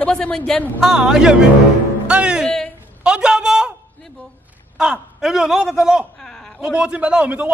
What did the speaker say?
Bó ṣe máa ń jẹ́nu. Ayé mi. Ojú ọmọ. Níbo? Èmi ò lówó kankan lọ. Gbogbo owó tí ń bẹ lọ́wọ́ mi tó wà.